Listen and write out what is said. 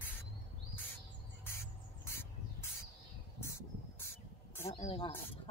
I don't really want a